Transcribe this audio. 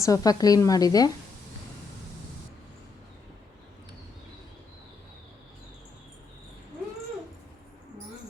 Sofa clean ಮಾಡಿದೆ.